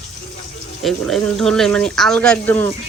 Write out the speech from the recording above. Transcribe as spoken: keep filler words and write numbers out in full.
এগুলো ধরলে মানে আলগা একদম।